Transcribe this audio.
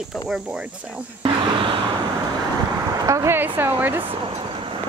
But we're bored, so. Okay, so we're just